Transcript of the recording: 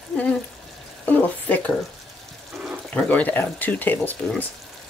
A little thicker. We're going to add 2 tablespoons.